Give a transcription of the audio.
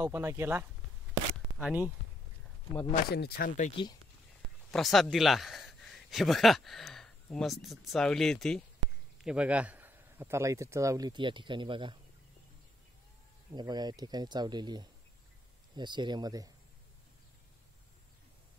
आगाऊपणा केला आणि मधमाशांनी छानपैकी प्रसाद दिला. हे बघा, मस्त चावली ती. हे बघा, हाताला इथे चावली ती या ठिकाणी बघा. हे बघा, या ठिकाणी चावलेली आहे या शरीरामध्ये.